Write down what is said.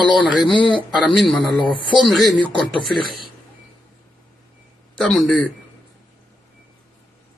Lɔxɔ naxɛ mu aramin mana lɔxɔ fo mixie ni kɔntɔfilixi. Tamunde.